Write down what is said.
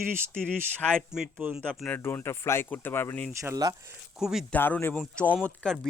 30, 60 minute পর্যন্ত আপনারা ড্রোনটা ফ্লাই করতে পারবেন ইনশাল্লাহ। খুবই দারুণ এবং চমৎকার।